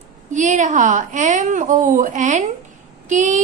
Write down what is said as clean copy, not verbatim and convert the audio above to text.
ये रहा MONKEY।